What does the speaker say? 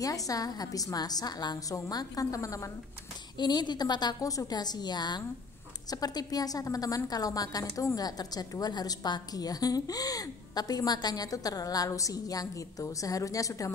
Biasa, habis masak langsung makan teman-teman. Ini di tempat aku sudah siang. Seperti biasa teman-teman, kalau makan itu nggak terjadwal harus pagi ya. Tapi makannya itu terlalu siang gitu. Seharusnya sudah.